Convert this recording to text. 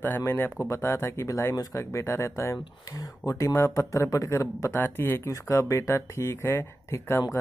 है। मैंने आपको बताया था कि भिलाई में उसका एक बेटा रहता है। और टीमा पत्र पढ़कर बताती है कि उसका बेटा ठीक है, ठीक काम कर।